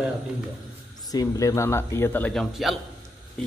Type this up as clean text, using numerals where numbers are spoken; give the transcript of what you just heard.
ᱥᱤᱢ ᱵᱤᱞᱤ ᱨᱮᱱᱟᱜ ᱤᱭᱟᱹ ᱛᱟᱞᱮ ᱡᱚᱢ ᱦᱚᱪᱚᱭᱟ᱾